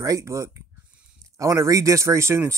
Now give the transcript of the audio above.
Great book. I want to read this very soon and